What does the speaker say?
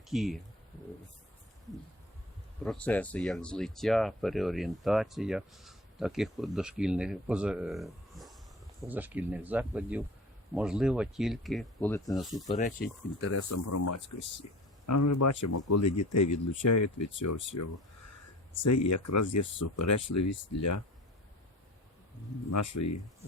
Такі процеси, як злиття, переорієнтація таких дошкільних, позашкільних закладів, можливо тільки коли це не суперечить інтересам громадськості. А ми бачимо, коли дітей відлучають від цього всього, це якраз є суперечливість для нашої.